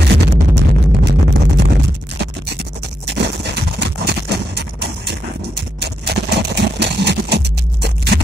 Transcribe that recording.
(no speech)